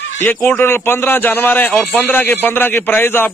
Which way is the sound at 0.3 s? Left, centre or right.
Left.